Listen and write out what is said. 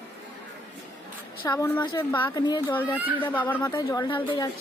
শ্রাবণ মাসে বাঁক নিয়ে জলযাত্রীরা বাবার মাথায় জল ঢালতে যাচ্ছে।